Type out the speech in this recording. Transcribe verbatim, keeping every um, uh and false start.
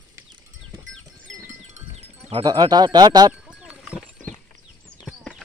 हट हट हट हट हट।